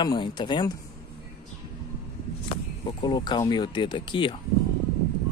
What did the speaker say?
Mãe, tá vendo? Vou colocar o meu dedo aqui, ó.